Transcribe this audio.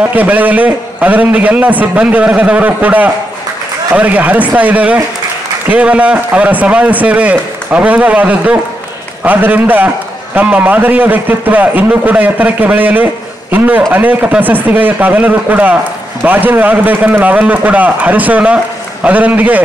ಬೆಳೆಯಲಿ. ಅದರೊಂದಿಗೆ ಎಲ್ಲ ಸಿಬ್ಬಂದಿ ವರ್ಗದವರು ಕೂಡ ಅವರಿಗೆ ಹರಿಸ್ತಾ ಇದ್ದೇವೆ. ಕೇವಲ ಅವರ ಸಮಾಜ ಸೇವೆ ಅಮೋಘವಾದದ್ದು. ಆದ್ದರಿಂದ ತಮ್ಮ ಮಾದರಿಯ ವ್ಯಕ್ತಿತ್ವ ಇನ್ನೂ ಕೂಡ ಎತ್ತರಕ್ಕೆ ಬೆಳೆಯಲಿ. ಇನ್ನೂ ಅನೇಕ ಪ್ರಶಸ್ತಿಗಳಿಗೆ ತಾವೆಲ್ಲರೂ ಕೂಡ ಭಾಜನರಾಗಬೇಕೆಂದು ನಾವೆಲ್ಲರೂ ಕೂಡ ಹರಿಸೋಣ. ಅದರೊಂದಿಗೆ.